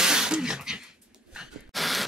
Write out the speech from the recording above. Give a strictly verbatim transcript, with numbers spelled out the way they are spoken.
(no speech)